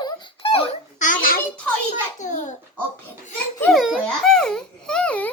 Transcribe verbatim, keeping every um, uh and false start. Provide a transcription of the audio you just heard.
어, 아, 일 미터이자 어, 백 센티미터야?